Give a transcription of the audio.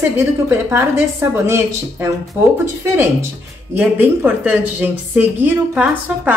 Percebido que o preparo desse sabonete é um pouco diferente e é bem importante, gente, seguir o passo a passo.